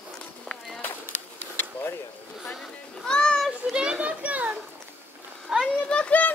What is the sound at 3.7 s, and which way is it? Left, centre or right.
Children playing, centre.